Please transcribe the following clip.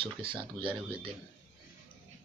के साथ गुजारे हुए दिन।